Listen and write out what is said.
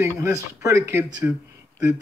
Unless it's predicated to the